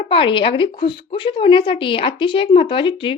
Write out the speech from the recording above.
पाळी अगदी खुसखुशीत होण्यासाठी अतिशय एक महत्त्वाची ट्रिक.